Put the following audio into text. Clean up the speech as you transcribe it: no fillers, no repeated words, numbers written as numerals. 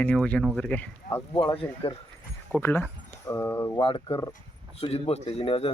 नियोजन वगैरे काय? आज बोळा शंकर. कुठलं? वाडकर सुजित भोसलेचे नियोजन.